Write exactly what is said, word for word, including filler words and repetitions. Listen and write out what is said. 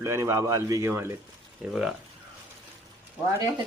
आणि बाबा अल्बी घेऊन आलेत. हे बघा. वाड्या.